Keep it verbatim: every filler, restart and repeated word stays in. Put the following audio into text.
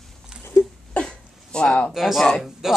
Wow. That's, Okay. That's.